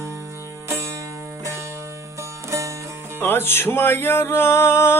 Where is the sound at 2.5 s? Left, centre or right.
Right.